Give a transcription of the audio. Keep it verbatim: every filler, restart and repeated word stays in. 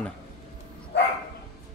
Này.